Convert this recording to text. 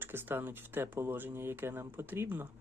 Стануть в те положення, яке нам потрібно.